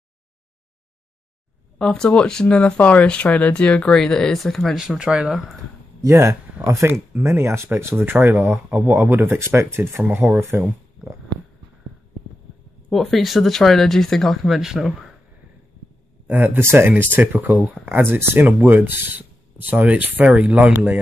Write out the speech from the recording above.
After watching the Nefarius trailer, do you agree that it is a conventional trailer? Yeah, I think many aspects of the trailer are what I would have expected from a horror film. What features of the trailer do you think are conventional? The setting is typical, as it's in a woods, so it's very lonely.